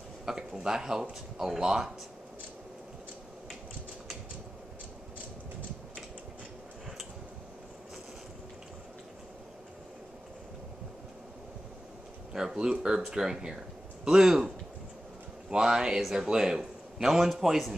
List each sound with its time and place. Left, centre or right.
0.2 s a sound: centre
1.6 s a man's voice: centre
12.3 s a man's voice: centre
15.5 s a man's voice: centre